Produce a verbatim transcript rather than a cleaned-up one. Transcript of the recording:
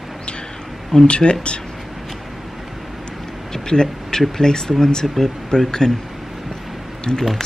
onto it to, to replace the ones that were broken and lost.